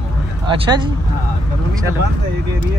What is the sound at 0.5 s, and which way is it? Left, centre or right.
Speech, centre.